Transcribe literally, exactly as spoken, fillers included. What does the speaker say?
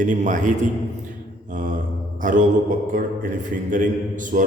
એની માહિતી, આરોહ અવરોહ પકડ, એની ફિંગરિંગ, સ્વર.